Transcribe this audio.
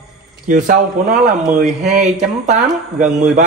Chiều sâu của nó là 12.8, gần 13.